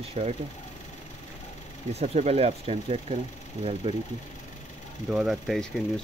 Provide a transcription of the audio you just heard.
Shirt है। ये सबसे पहले आप स्टैम्प चेक करें रेलबरी की 2023 के न्यूज़।